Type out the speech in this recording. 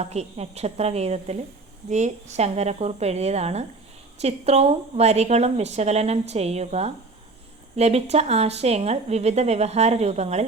ബാക്കി നക്ഷത്രഗീതത്തിൽ ജി ശങ്കരക്കുറുപ്പ് എഴുതിയതാണ്. ചിത്രവും വരികളും വിശകലനം ചെയ്യുക. ലഭിച്ച ആശയങ്ങൾ വിവിധ വ്യവഹാര രൂപങ്ങളിൽ.